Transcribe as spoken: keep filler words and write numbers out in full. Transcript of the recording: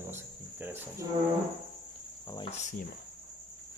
Negócio aqui interessante. Olha lá em cima.